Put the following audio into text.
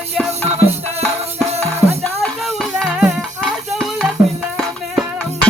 அந்த ஆசை உள்ள பிள்ளை மேல.